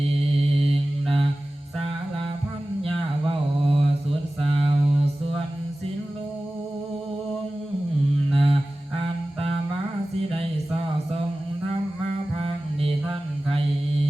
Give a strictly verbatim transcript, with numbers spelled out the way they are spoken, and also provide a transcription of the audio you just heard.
งนะสารพันยาเว้าสุดสาวส่วนสินลุง นะอันตามาสิได้สอส่งธรรมาพังนิท่านไข